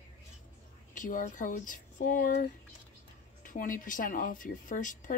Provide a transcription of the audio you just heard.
QR codes for 20% off your first